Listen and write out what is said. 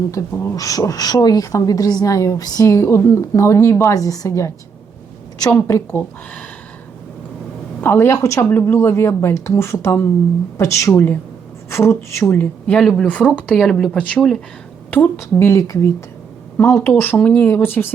Ну, типу, що їх там відрізняє? Всі на одній базі сидять. В чому прикол? Але я хоча б люблю La Vie est Belle, тому що там пачулі, фрут чулі. Я люблю фрукти, я люблю пачулі. Тут білі квіти. Мало того, що мені оці всі.